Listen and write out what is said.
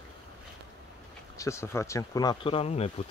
Ce să facem cu natura? Nu ne putem.